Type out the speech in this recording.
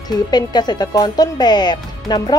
ถือเป็นเกษตรกรต้นแบบนำร่อง